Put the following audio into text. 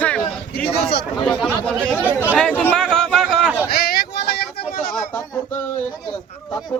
किती दिवसात? मागवा मागवा. एक वाला, एक. तात्पुरतं एक तात्पुरतं.